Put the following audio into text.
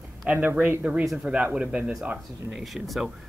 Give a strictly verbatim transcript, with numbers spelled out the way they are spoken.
And the rate, the reason for that would have been this oxygenation. So.